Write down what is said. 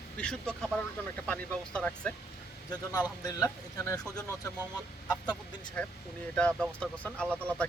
বিশুদ্ধ খাবারের জন্য একটা পানির ব্যবস্থা রাখছে, যে জন্য আলহামদুলিল্লাহ। এখানে সৌজন্য হচ্ছে মোহাম্মদ আফতাবউদ্দিন সাহেব, উনি এটা ব্যবস্থা করছেন। আল্লাহ তাআলা তাকে